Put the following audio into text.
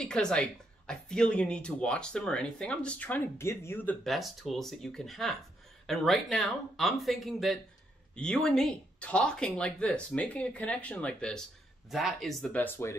Because I feel you need to watch them or anything. I'm just trying to give you the best tools that you can have. And right now, I'm thinking that you and me talking like this, making a connection like this, that is the best way to